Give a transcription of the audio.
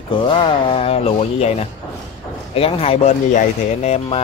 Cửa lùa như vậy nè, gắn hai bên như vậy thì anh em.